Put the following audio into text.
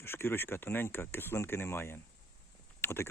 Шкірочка тоненька, кислинки немає. Отаке.